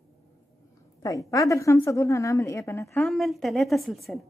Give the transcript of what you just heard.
طيب بعد الخمسة دول هنعمل إيه يا بنات؟ هعمل 3 سلسلة.